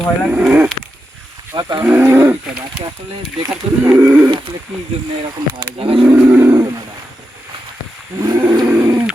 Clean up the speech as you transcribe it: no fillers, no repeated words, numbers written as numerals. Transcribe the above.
ভয় লাগছে। ভয় পাওয়ার বিষয় না। আজকে আসলে দেখার জন্য আসলে কি জন্য এরকম হয় জায়গা ঘটনাটা।